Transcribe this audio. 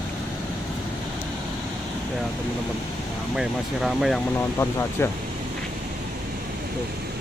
Ya teman-teman, ramai, masih ramai yang menonton saja. Tuh.